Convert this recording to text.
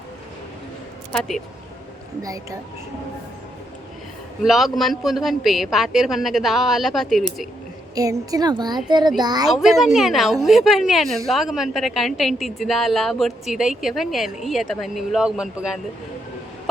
ಪಾತೀರ್. ಆಯ್ತಾ? ವ್ಲಾಗ್ ಮನ್ಪುಂದು ಪನ್ಪೆ, ಪಾತೇರ್ ಪನ್ನಗ ದಾಲ ಪಾತೇರುಜಿ. ಎಂಚಿನ ಪಾತೆರ? ಅವ್ವೇ ಪನ್ಯಾನ, ಅವ್ವೇ ಪನ್ಯಾನ. ವ್ಲಾಗ್ ಮನ್ಪರೆ ಕಂಟೆಂಟ್ ಇಜ್ಜಿ, ದಾಲ ಬೊರ್ಚಿ ದೈಕೆ ಪನ್ಯಾನ. ಈ ಆತ ಬನ್ನಿ ವ್ಲಾಗ್ ಮನ್ಪುಗಂದು.